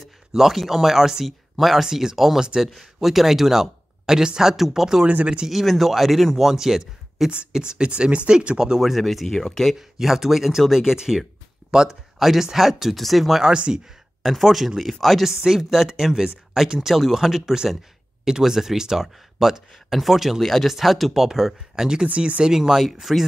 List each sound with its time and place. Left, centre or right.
0.3 s speech: centre
2.4 s speech: centre
2.7 s speech: centre
5.0 s speech: right
5.5 s speech: centre
9.8 s speech: centre
13.4 s speech: centre
14.2 s speech: centre
22.1 s speech: right
22.4 s speech: centre